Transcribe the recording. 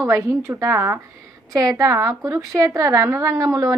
వహించుట చేత కురుక్షేత్ర రణరంగములో.